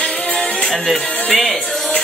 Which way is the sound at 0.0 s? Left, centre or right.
Left.